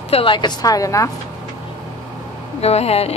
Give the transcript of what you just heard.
Feel like it's tight enough. Go ahead.